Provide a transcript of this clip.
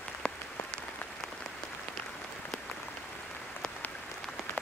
(no speech)